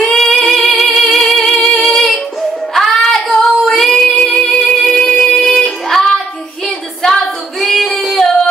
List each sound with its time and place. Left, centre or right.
0.0 s music: centre
2.7 s child singing: centre
4.5 s music: centre
5.4 s child singing: centre
7.6 s singing: centre